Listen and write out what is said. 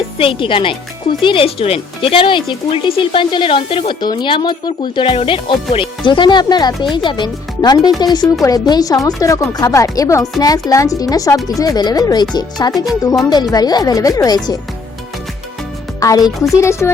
সেই ঠিকানায় খুশি রেস্টুরেন্ট, যেটা রয়েছে কুলটি শিল্পাঞ্চলের অন্তর্গত নিয়ামতপুর কুলতোড়া রোডের ওপরে, যেখানে আপনারা পেয়ে যাবেন ননভেজ থেকে শুরু করে ভেজ সমস্ত রকম খাবার এবং snacks, lunch, dinner সব কিছু অ্যাভেলেবেল রয়েছে। সাথে কিন্তু হোম ডেলিভারিও অ্যাভেলেবেল রয়েছে। আর এই খুশি রেস্টুরেন্ট।